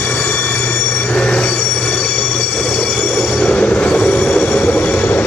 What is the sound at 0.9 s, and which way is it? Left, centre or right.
Train, centre.